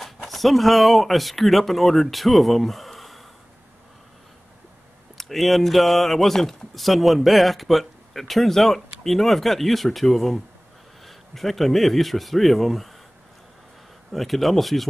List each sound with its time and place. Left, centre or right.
0.0 s speech: centre
5.1 s speech: centre
14.1 s speech: centre